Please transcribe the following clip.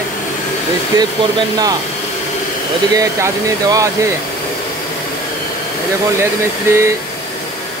Skip করবেন না। ওদিকে চাটনি দেওয়া আছে। এই দেখুন লেদ মিস্ত্রি।